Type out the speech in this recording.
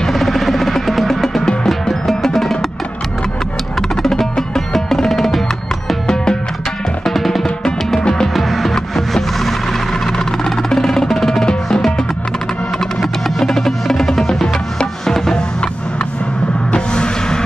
(no speech)